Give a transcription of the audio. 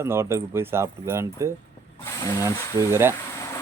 அந்த ஹோட்டலுக்கு போய் சாப்பிட்டுக்கலான்ட்டு நினச்சிட்டு இருக்கிறேன்.